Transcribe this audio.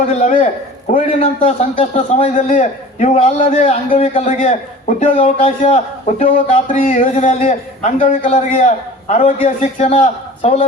ಇಲ್ಲವೇ? ಕೋವಿಡ್ನಂತಹ ಸಂಕಷ್ಟ ಸಮಯದಲ್ಲಿ ಇವುಗಳಲ್ಲದೆ ಅಂಗವಿಕಲರಿಗೆ ಉದ್ಯೋಗ ಅವಕಾಶ, ಉದ್ಯೋಗ ಖಾತ್ರಿ ಯೋಜನೆಯಲ್ಲಿ ಅಂಗವಿಕಲರಿಗೆ ಆರೋಗ್ಯ, ಶಿಕ್ಷಣ ಸೌಲಭ್ಯ.